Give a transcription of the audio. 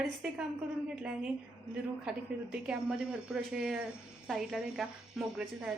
ते काम करून घेतलं आहे. निरू खाली खेळत होते. कॅम्पमध्ये भरपूर असे साईडला नाही का मोगऱ्याचे झाड.